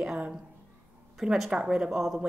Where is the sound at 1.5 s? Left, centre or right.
Centre.